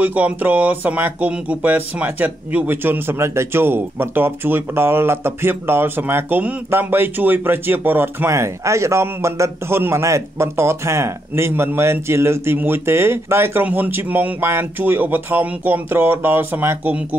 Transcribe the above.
យគាំទ្រសមាគមគ្រូពេទ្យស្ម័គ្រចិត្តយុវជនសម្ដេចតេជោ បន្ទាប់ជួយផ្ដល់លទ្ធភាពដល់សមាគមដើម្បីជួយប្រជាពលរដ្ឋខ្មែរ។ ឯកឧត្តមបណ្ឌិតហ៊ុនម៉ាណែតបន្តថា នេះមិនមែនជាលើកទី1ទេ ដែលក្រុមហ៊ុនជីម៉ុងបានជួយឧបត្ថម្ភគាំទ្រដល់សមាគមគ្រូ